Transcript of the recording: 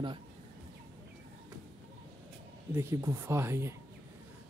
देखिए गुफा है ये।